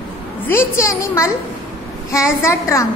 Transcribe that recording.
Which animal has a trunk?